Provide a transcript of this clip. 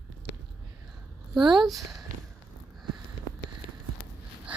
Lan.